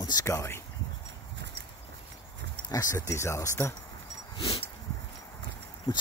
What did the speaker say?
On Sky. That's a disaster. Would